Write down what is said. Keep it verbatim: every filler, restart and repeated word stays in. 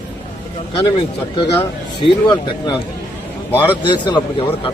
కానీ మేము చక్కగా shear wall technology భారతదేశంలో అప్పుడు ఎవరు.